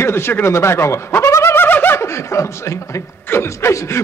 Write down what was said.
Hear the chicken in the background go, and I'm saying, my goodness gracious.